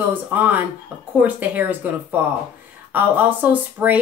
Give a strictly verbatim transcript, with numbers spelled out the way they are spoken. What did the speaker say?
Goes on, of course the hair is gonna fall. I'll also spray.